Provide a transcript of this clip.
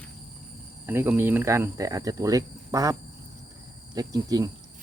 อันนี้ก็มีเหมือนกัน แต่อาจจะตัวเล็กปั๊บ เล็กจริงๆ